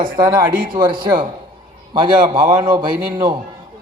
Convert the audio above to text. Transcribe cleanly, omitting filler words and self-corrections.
असताना 2.5 वर्ष माझ्या भावानो बहिणींनो.